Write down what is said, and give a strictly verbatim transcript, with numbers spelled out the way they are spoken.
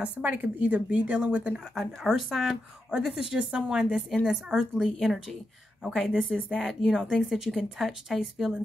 Somebody could either be dealing with an, an earth sign, or this is just someone that's in this earthly energy. Okay, this is that, you know, things that you can touch, taste, feel, and